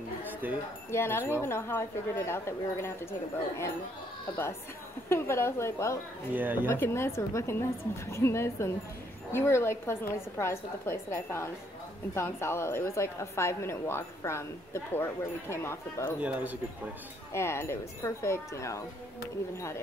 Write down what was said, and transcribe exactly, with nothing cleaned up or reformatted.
Stay. well. Yeah, and I don't even know how I figured it out that we were gonna have to take a boat and a bus. But I was like, well, we're Yeah, yeah. booking this, we're booking this, we're booking this, and you were like pleasantly surprised with the place that I found in Thong Sala. It was like a five minute walk from the port where we came off the boat. Yeah, that was a good place. And it was perfect, you know, it even had